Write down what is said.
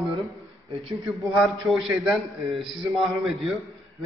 Çünkü buhar çoğu şeyden sizi mahrum ediyor.